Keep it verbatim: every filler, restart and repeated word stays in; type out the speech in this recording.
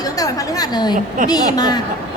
ตั้งแต่วันพฤหัสเลย ดีมาก